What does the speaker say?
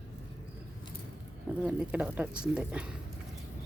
అదిగోండి ఇక్కడ ఒకటి వచ్చింది.